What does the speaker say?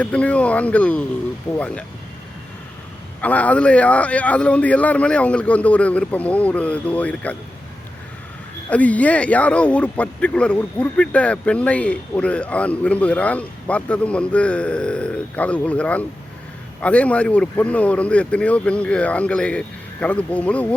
எத்தனையோ ஆண்கள் போவாங்க. ஆனால் அதில் வந்து எல்லார் மேலேயும் அவங்களுக்கு வந்து ஒரு விருப்பமோ ஒரு இதுவோ இருக்காது. அது ஏன் யாரோ ஒரு பர்டிகுலர் ஒரு குறிப்பிட்ட பெண்ணை ஒரு ஆண் விரும்புகிறான், பார்த்ததும் வந்து காதல் கொள்கிறான். அதே மாதிரி ஒரு பொண்ணு வந்து எத்தனையோ பெண்கள் ஆண்களை கடந்து போகும்போது.